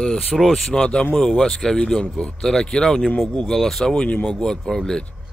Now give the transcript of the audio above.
Срочно adamı, Васька Веленко. Te rakerav, не могу, голосовой не могу отправлять.